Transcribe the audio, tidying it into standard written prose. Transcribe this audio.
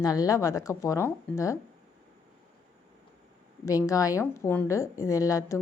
நல்லா வதக்க போகிறோம். இந்த வெங்காயம், பூண்டு இது எல்லாத்தையும்.